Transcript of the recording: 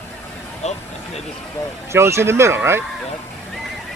Oh, they just broke. Joe's in the middle, right? Yep.